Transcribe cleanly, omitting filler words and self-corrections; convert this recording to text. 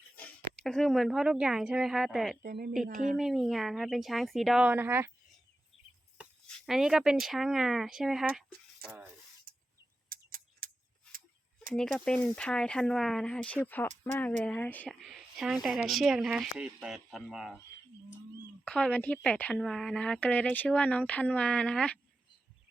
ก็คือเหมือนพ่อทุกอย่างใช่ไหมคะ แต่ แต่ไม่มี ติดที่ไม่มีงานนะคะ เป็นช้างสีดอนะคะ อันนี้ก็เป็นช้างงาใช่ไหมคะ ใช่ อันนี้ก็เป็นพายธันวานะคะ ชื่อเพราะมากเลยนะคะช้างแต่ละเชือกนะคะ ที่8 ธันวา คลอดวันที่8ธันวานะคะ ก็เลยได้ชื่อว่าน้องธันวานะคะ